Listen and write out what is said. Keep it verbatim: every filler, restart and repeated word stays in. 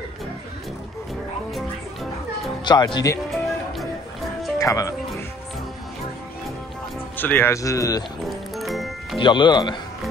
炸鸡店开门了，这里还是比较热闹的。